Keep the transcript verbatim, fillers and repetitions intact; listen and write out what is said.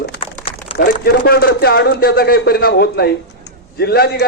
कारण किरकोळ रस्ते अडून त्याचा काही परिणाम होत नाही. जिल्हाधिकारी.